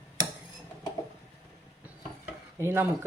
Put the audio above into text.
ഇനി നമുക്ക്